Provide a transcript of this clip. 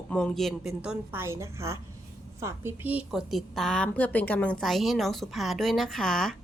6 โมงเย็นเป็นต้นไปนะคะ ฝากพี่ๆกดติดตามเพื่อเป็นกำลังใจให้น้องสุภาด้วยนะคะ